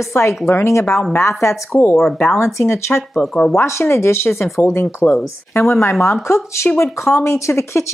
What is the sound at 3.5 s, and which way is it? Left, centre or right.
A woman's voice, left.